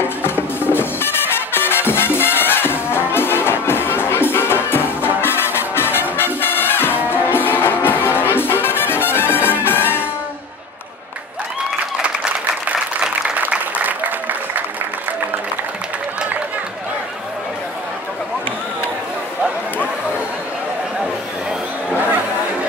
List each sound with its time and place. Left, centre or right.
0.2 s music: left
13.3 s applause: right